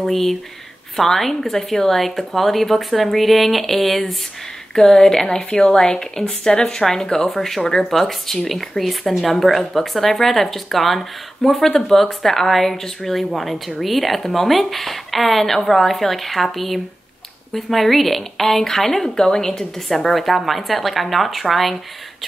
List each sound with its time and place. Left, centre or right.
0.0 s a woman's voice: centre
4.7 s a woman's voice: centre